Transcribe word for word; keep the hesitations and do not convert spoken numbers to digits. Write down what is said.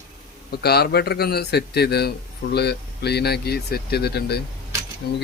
അപ്പോൾ കാർബറേറ്ററൊക്കെ ഒന്ന് സെറ്റ് ചെയ്ത് ഫുള്ള് ക്ലീനാക്കി സെറ്റ് ചെയ്തിട്ടുണ്ട്. നമുക്ക്.